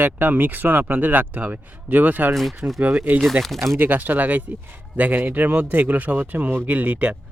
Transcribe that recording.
একটা মিশ্রণ আপনাদের রাখতে হবে। জৈব সারের মিশ্রণ কীভাবে, এই যে দেখেন আমি যে গাছটা লাগাইছি, দেখেন এটার মধ্যে এগুলো সব হচ্ছে মুরগির লিটার।